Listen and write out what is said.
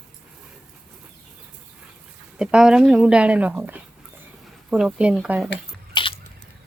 તે પાવરામાં ઉડાડે ન હોય, પૂરો ક્લીન કરે.